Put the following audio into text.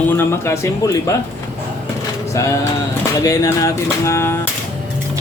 Muna maka-assemble, di ba? Sa lagay na natin mga.